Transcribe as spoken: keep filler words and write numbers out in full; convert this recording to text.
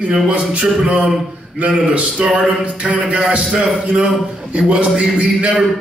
You know, wasn't tripping on none of the stardom kind of guy stuff, you know. He wasn't, he, he never.